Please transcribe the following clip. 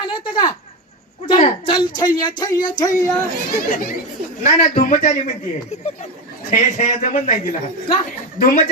येतं का? चल चल छैया छैया छैया. नाही नाही, धुमचाली म्हणते. छया छया जमत नाही तिला. का? धुम.